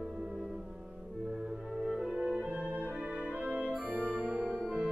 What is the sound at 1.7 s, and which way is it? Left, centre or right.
Music, centre.